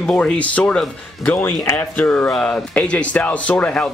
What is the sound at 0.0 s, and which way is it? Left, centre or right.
Speech, centre.